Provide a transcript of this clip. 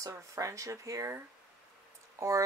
Of a friendship here, or